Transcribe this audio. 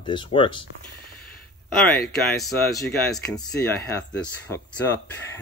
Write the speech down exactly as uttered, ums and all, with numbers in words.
This works. Alright guys, so as you guys can see, I have this hooked up.